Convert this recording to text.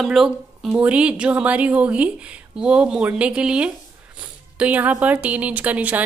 हम लोग मोहरी जो हमारी होगी वो मोड़ने के लिए, तो यहाँ पर 3 इंच का निशान।